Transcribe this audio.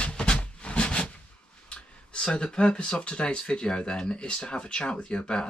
So the purpose of today's video then is to have a chat with you about